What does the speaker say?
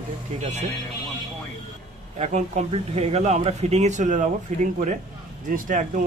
ঠিক আছে, এখন কমপ্লিট হয়ে গেল। আমরা ফিটিংয়ে চলে যাব। ফিটিং করে জিনিসটা একদম।